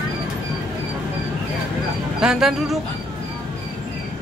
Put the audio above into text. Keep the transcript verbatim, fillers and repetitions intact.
Tahan, tahan duduk.